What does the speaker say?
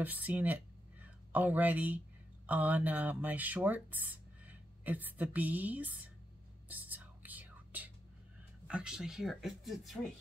I've seen it already on my shorts. It's the bees. So cute. Actually, here, it's right.